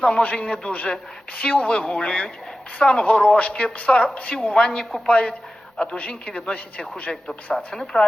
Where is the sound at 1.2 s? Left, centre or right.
Left.